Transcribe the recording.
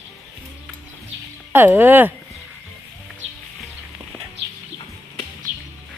เออ